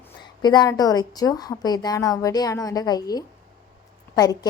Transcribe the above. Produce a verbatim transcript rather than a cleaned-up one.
അപ്പോൾ ഇതാണ് കേട്ടോ റിച്ചു. അപ്പോൾ ഇതാണ്, അവിടെയാണ് അവന്റെ കൈ പരിക്ക്.